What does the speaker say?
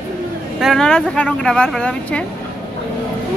Pero no las dejaron grabar, ¿verdad, Michelle?